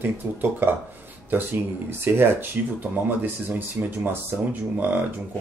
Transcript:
Tento tocar. Então, assim, ser reativo, tomar uma decisão em cima de uma ação, de um